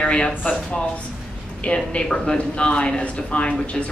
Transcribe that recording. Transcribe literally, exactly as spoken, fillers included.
Area, but falls in neighborhood nine as defined, which is